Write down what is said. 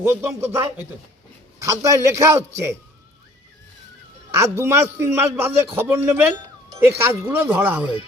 গৌতম কোথায়? খাতায় লেখা হচ্ছে। আর 2 মাস 3 মাস বাদে খবর নেবেন, এই কাজগুলো ধরা হয়েছে।